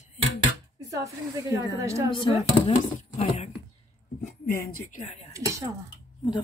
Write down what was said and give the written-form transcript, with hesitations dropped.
Misafirimize geliyor arkadaşlar bugün. Misafirler bayağı beğenecekler yani. İnşallah. Bu da.